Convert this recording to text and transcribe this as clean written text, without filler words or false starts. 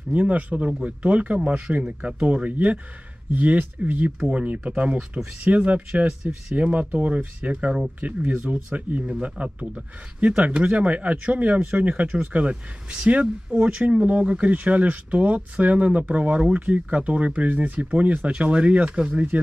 Ни на что другое. Только машины, которые есть в Японии, потому что все запчасти, все моторы, все коробки везутся именно оттуда. Итак, друзья мои, о чем я вам сегодня хочу рассказать. Все очень много кричали, что цены на праворульки, которые привезены с Японии, сначала резко взлетели.